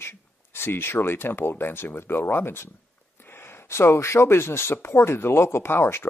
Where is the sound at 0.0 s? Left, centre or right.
Left.